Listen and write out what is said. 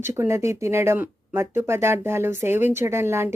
తినడం, మత్తు పదార్థాలు సేవించడం లాంటి.